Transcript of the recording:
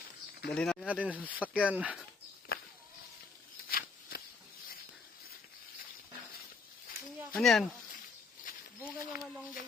Dali na natin sa sasakyan. Ano yan? Bunga ng malunggay.